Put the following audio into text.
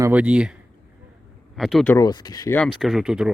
На воді. А тут розкіш. Я вам скажу, тут розкіш.